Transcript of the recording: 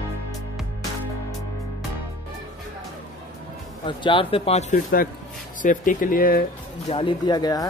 और 4 से 5 फीट तक सेफ्टी के लिए जाली दिया गया है।